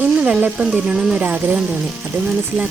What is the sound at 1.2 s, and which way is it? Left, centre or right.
Speech, right.